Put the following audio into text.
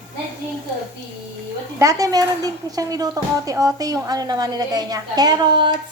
Let's drink coffee. What is Dati meron din siyang nilutong ote-ote, yung ano naman nilagay niya. Carrots,